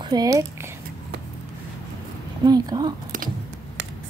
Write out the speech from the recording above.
Quick. Oh my god.